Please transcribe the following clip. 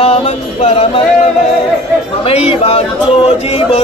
परमं ममैवांशो जीव।